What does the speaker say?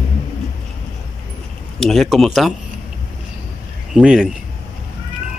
Así es como está. Miren.